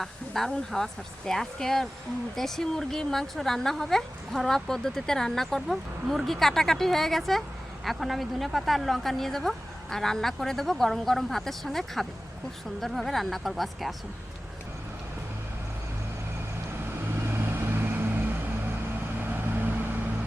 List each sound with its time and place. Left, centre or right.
0.0 s a woman's voice: centre
17.2 s vehicle: right